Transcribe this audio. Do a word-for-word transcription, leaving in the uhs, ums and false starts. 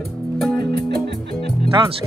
Dansk.